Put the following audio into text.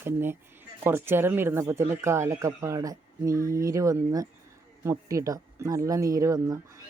പിന്നെ കുറച്ച് നേരം ഇരുന്നപ്പോഴത്തേന് കാലൊക്കെ പാടെ നീര് വന്ന് മുട്ടിട്ടോ, നല്ല നീര് വന്നു.